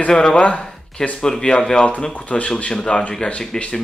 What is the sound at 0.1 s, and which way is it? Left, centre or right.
Speech, centre.